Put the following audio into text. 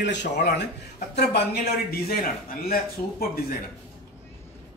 ഷോളാണ്, അത്ര ഭംഗിയുള്ള ഒരു ഡിസൈനാണ്, നല്ല സൂപ്പർ ഡിസൈനാണ്.